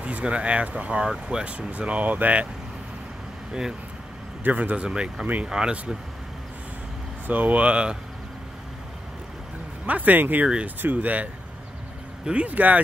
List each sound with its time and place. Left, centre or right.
0.0 s speech: right
4.4 s a man's voice: right
4.8 s speech: centre
5.2 s speech: right
5.5 s speech: centre
7.2 s speech: right
9.8 s speech: right
10.4 s speech: right
10.8 s speech: right
12.3 s speech: right